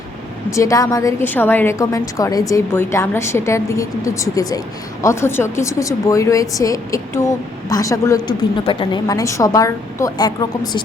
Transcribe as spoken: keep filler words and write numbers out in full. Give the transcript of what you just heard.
যেটা আমাদেরকে সবাই রেকমেন্ড করে যেই বইটা, আমরা সেটার দিকে কিন্তু ঝুঁকে যাই। অথচ কিছু কিছু বই রয়েছে একটু ভাষাগুলো একটু ভিন্ন প্যাটার্নে, মানে সবার তো একরকম।